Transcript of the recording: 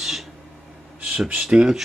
Substantial.